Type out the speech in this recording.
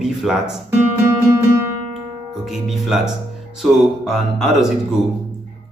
B flat. Okay, B flat. So how does it go?